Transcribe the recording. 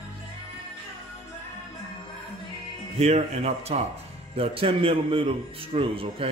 Here and up top. There are 10 millimeter screws, okay?